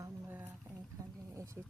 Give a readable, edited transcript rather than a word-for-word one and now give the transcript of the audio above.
আমরা এখানে এসেছি।